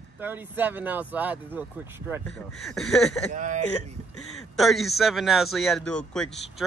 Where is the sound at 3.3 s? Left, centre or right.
Centre.